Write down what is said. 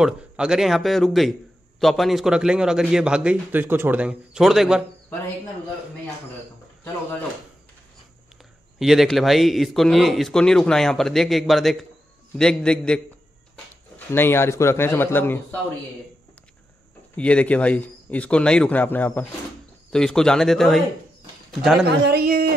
अगर ये यहाँ पे रुक गई तो अपन इसको रख लेंगे, और अगर ये भाग गई तो इसको छोड़ देंगे। छोड़ दो एक बार। पर एक मिनट उधर मैं यहाँ खड़ा रहता हूँ, चलो उधर जाओ। ये देख ले भाई, इसको नहीं रुकना है यहाँ पर। देख एक बार, देख देख देख देख। नहीं यार, इसको रखने से मतलब नहीं। गुस्सा हो रही है ये। ये देखिए भाई, इसको नहीं रुकना है अपने यहाँ पर, तो इसको जाने देते हैं भाई, जाने देते हैं। जा रही है।